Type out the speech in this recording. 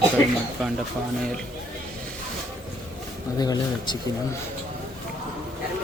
மட்பாண்ட பானை அதுகளை வச்சுக்கணும்.